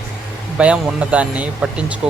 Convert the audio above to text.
భయం ఉన్నదాన్ని పట్టించుకో.